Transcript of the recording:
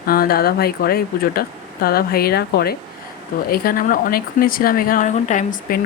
দাদা ভাই করে এই পুজোটা, দাদা ভাইরা করে। তো এখানে আমরা অনেকক্ষণই ছিলাম, এখানে অনেকক্ষণ টাইম স্পেন্ড।